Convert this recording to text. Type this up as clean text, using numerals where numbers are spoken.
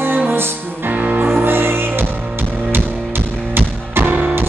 Must go away.